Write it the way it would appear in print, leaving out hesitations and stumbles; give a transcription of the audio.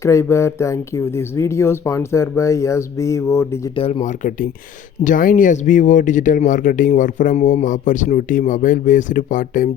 Subscriber, thank you. This video sponsored by SBO Digital Marketing. Join SBO Digital Marketing, work from home opportunity, mobile based part-time.